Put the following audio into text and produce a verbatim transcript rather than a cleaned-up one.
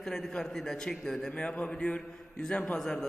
Kredi kartıyla, çekle ödeme yapabiliyor. Yüzen pazarda.